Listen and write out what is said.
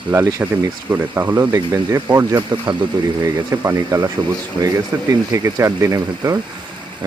লালির সাথে মিক্সড করে, তাহলেও দেখবেন যে পর্যাপ্ত খাদ্য তৈরি হয়ে গেছে, পানির কালার সবুজ হয়ে গেছে। 3 থেকে 4 দিনের ভেতর।